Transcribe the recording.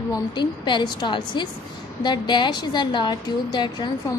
Vomiting, peristalsis. The dash is a large tube that runs from